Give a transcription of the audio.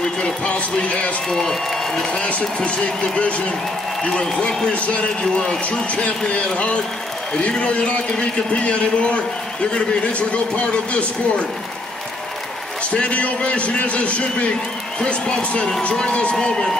We could have possibly asked for in the Classic Physique division. You have represented, you are a true champion at heart, and even though you're not going to be competing anymore, you're going to be an integral part of this sport. Standing ovation as it should be. Chris Bumstead, enjoy this moment.